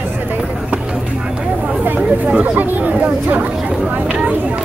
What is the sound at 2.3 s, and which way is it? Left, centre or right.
Chatter, right.